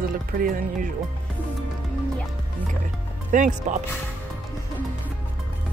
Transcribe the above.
Does it look prettier than usual? Yeah. Okay. Thanks, Bob.